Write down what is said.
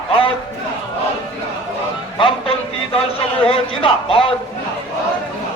বামপন্থী দলসমূহ জিন্দাবাদ।